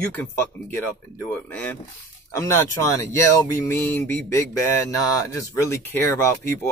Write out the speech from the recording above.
You can fucking get up and do it, man. I'm not trying to yell, be mean, be big bad. Nah, I just really care about people.